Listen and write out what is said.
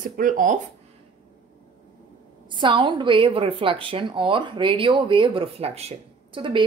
Principle of sound wave reflection or radio wave reflection. So the